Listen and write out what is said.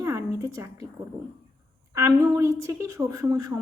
আর্মিতে চাকরি করব। আমিও ওর ইচ্ছেকে সবসময়।